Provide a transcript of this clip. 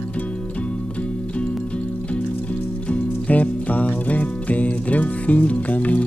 É pau, é pedra, é o fim do caminho.